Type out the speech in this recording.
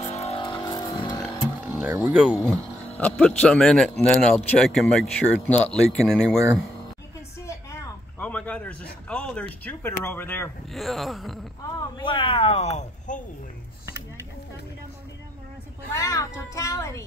And there we go. I'll put some in it and then I'll check and make sure it's not leaking anywhere. You can see it now. Oh my God, there's this, oh, there's Jupiter over there. Yeah. Oh, man. Wow. Holy. Wow, totality.